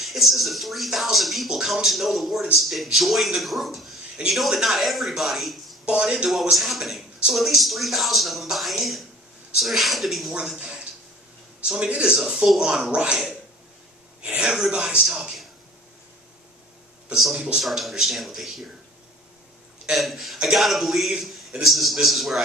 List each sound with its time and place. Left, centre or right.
0.0 s speech: centre
5.9 s a man's voice: centre
6.5 s speech: centre
10.6 s a sound: centre
11.6 s a man's voice: centre
14.5 s a man's voice: centre
17.1 s a man's voice: centre
19.9 s speech: centre